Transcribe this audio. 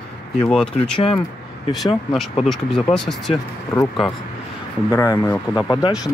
Его отключаем, и все, наша подушка безопасности в руках. Убираем ее куда подальше.